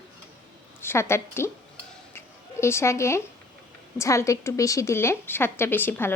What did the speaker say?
7-8টি। এই শাকে ঝালটা একটু বেশি দিলে স্বাদটা বেশি ভালো।